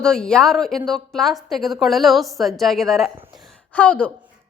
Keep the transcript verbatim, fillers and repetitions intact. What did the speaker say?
ಯಾರು ಎಂದು ಕ್ಲಾಸ್ ತೆಗೆದುಕೊಳ್ಳಲು ಸಜ್ಜಾಗಿದ್ದಾರೆ. ಹೌದು.